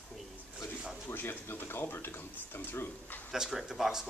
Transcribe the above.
Queen, as we talked But of course, you have to build the culvert to come through. That's correct, the box.